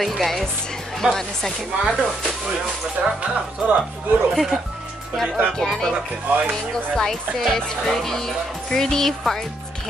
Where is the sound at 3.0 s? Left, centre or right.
Right.